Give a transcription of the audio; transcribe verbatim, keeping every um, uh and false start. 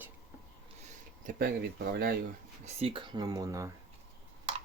Тепер відправляю сік лимона.